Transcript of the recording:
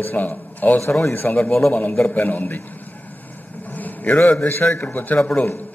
అవసరం ఈ సందర్భంలో మనందరిపైన ఉంది. ఈరోజు దిశ ఇక్కడికి వచ్చినప్పుడు.